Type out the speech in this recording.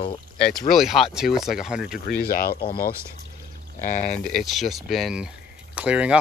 It's really hot too. It's like 100 degrees out almost. And it's just been clearing up.